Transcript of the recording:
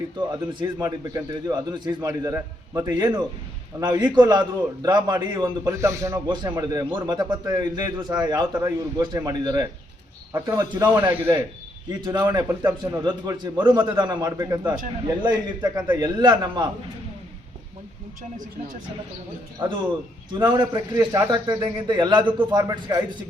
ಇತ್ತು, ಅದನ್ನು ಸೀಸ್ ಮಾಡಿರ್ಬೇಕಂತ ಹೇಳಿದ್ವಿ, ಅದನ್ನು ಸೀಸ್ ಮಾಡಿದ್ದಾರೆ. ಮತ್ತು ಏನು ನಾವು ಈಕ್ವಲ್ ಆದರೂ ಡ್ರಾ ಮಾಡಿ ಒಂದು ಫಲಿತಾಂಶನ ಘೋಷಣೆ ಮಾಡಿದ್ದಾರೆ. ಮೂರು ಮತಪತ್ರ ಇಲ್ಲದೇ ಇದ್ರೂ ಸಹ ಯಾವ ಥರ ಇವರು ಘೋಷಣೆ ಮಾಡಿದ್ದಾರೆ. ಅಕ್ರಮ ಚುನಾವಣೆ ಆಗಿದೆ. ಈ ಚುನಾವಣೆ ಫಲಿತಾಂಶವನ್ನು ರದ್ದುಗೊಳಿಸಿ ಮರು ಮತದಾನ ಮಾಡಬೇಕಂತ ಎಲ್ಲ ಇಲ್ಲಿರ್ತಕ್ಕಂಥ ಎಲ್ಲ ನಮ್ಮ ಮುಂಚೆನೆ ಸಿಗ್ನೇಚರ್ಸ್ ಎಲ್ಲ ತಗೊಂಡಿದ್ದಾರೆ. ಅದು ಚುನಾವಣೆ ಪ್ರಕ್ರಿಯೆ ಸ್ಟಾರ್ಟ್ ಆಗ್ತಾ ಇದ್ದಂಗೆ ಅಂತ ಎಲ್ಲದಕ್ಕೂ ಫಾರ್ಮೆಟ್ಸ್ಗೆ ಐದು.